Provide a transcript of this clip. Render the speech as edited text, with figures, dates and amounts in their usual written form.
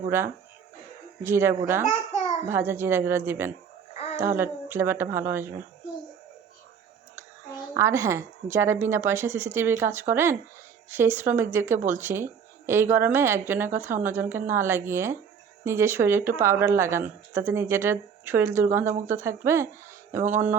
গুঁড়া, জিরা গুঁড়া, ভাজা জিরা গুঁড়া দিবেন, তাহলে ফ্লেভারটা ভালো আসবে। আর হ্যাঁ, যারা বিনা পয়সা সিসিটিভির কাজ করেন সেই শ্রমিকদেরকে বলছি, এই গরমে একজনের কথা অন্যজনকে না লাগিয়ে নিজের শরীরে একটু পাউডার লাগান, তাতে নিজেদের শরীর দুর্গন্ধমুক্ত থাকবে এবং অন্য।